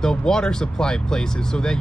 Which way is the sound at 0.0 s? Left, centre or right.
Centre.